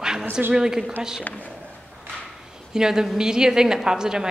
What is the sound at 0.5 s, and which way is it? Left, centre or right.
Speech, centre.